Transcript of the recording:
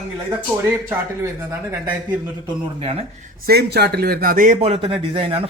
ഇതൊക്കെ ഒരേ ചാർട്ടിൽ വരുന്നതാണ്. 2290-ന്റെയാണ്. സെയിം ചാർട്ടിൽ വരുന്ന അതേപോലെ തന്നെ ഡിസൈനാണ്.